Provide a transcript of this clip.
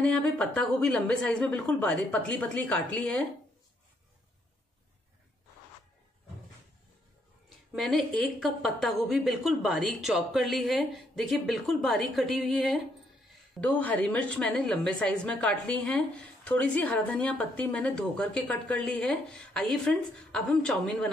मैंने यहाँ पे पत्ता गोभी लंबे साइज में बिल्कुल बारीक पतली पतली काट ली है। मैंने 1 कप पत्ता गोभी बिल्कुल बारीक चॉप कर ली है। देखिए बिल्कुल बारीक कटी हुई है। 2 हरी मिर्च मैंने लंबे साइज में काट ली हैं। थोड़ी सी हरा धनिया पत्ती मैंने धोकर के कट कर ली है। आइए फ्रेंड्स, अब हम चाउमीन बना।